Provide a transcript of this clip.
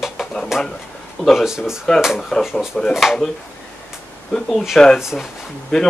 Нормально. Ну, даже если высыхает, она хорошо растворяется водой. Ну и получается, берем.